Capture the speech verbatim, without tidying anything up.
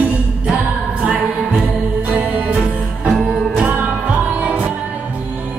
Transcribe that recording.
Dawaj bele, udawaj.